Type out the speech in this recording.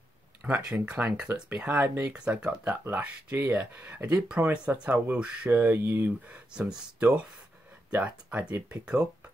Ratchet and Clank that's behind me because I got that last year. I did promise that I will show you some stuff that I did pick up.